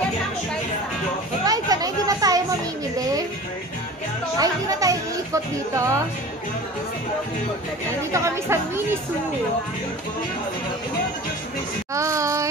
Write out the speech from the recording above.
Babayad ka na, hindi na tayo mamimili. Ay, hindi na tayo iikot dito. Nandito kami sa Miniso. Hi!